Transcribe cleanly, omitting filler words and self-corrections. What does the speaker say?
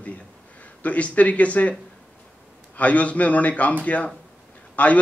है। तो इस तरीके से हाईवेज में उन्होंने काम किया।